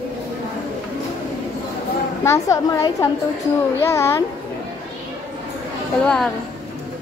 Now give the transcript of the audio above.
Masuk mulai jam 7, ya kan? Keluar.